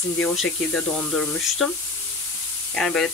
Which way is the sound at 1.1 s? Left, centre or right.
Centre.